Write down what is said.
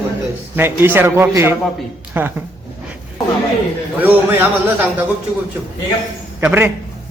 नाही, इशारा coffee. Coffee. अयो, मग आम्हाला न सांगता गुपचूप गुपचूप. रे.